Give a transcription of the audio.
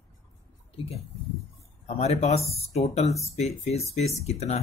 ठीक है, हमारे पास total phase space कितना।